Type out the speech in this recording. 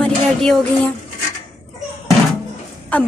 हमारी रेडी हो गई हैं। अब।